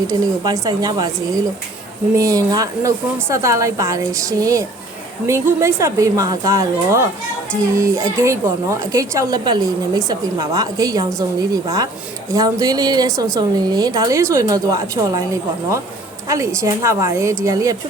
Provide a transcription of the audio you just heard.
တနေ့ကိုပိုင်ဆိုင်ကြပါစေလို့မမင်ကနှုတ်ခွန်းဆက်သလိုက်ပါတယ်ရှင်။မင်ခုမိတ်ဆက်ပေးမှာကတော့ဒီအဂိတ်ပေါ့နော်အဂိတ်ကြောက်လက်ပတ်လေးနဲ့မိတ်ဆက်ပေးမှာပါ။အဂိတ်ရောင်စုံလေးတွေပါ။အရောင်သွေးလေးနဲ့စုံစုံလင်လင်ဒါလေးဆိုရင်တော့သူကအဖျော်လိုင်းလေးပေါ့နော်အဲ့လေအရန်လှပါတယ်ဒီဟာလေးက။